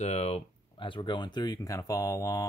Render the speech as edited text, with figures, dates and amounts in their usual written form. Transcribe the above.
So as we're going through, you can kind of follow along.